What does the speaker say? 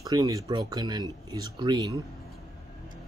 Screen is broken and is green.